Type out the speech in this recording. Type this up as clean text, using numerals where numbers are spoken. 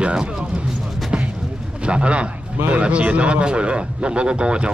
来哦。来，啊啦，好来，字会听我讲话好啊，拢毋好阁讲话听。